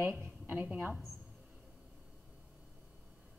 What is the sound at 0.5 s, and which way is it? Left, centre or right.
Speech, right.